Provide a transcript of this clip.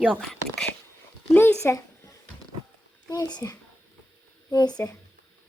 Yok artık. Neyse. Neyse. Neyse.